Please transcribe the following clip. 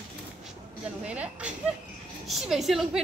मोजां नुखायोना? सिबायसो लंपेन्ट।